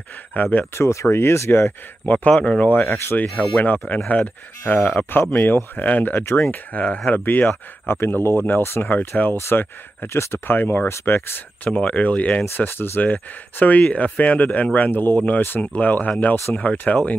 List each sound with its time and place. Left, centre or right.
0.3 s speech: left
0.7 s speech: left
6.2 s speech: left
6.5 s speech: left
9.4 s speech: left
11.7 s speech: centre
12.4 s speech: left